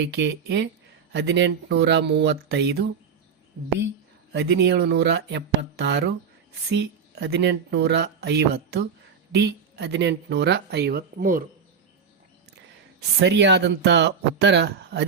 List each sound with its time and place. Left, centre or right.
0.0 s speech: right
4.3 s speech: right
13.1 s speech: right